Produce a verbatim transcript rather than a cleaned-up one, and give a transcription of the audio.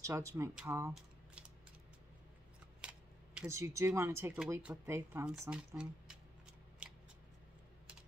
Judgment call. Because you do want to take a leap of faith on something.